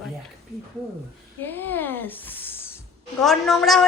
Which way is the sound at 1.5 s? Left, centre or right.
Centre.